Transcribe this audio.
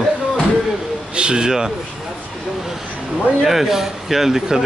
Sıcağı. Evet, geldik.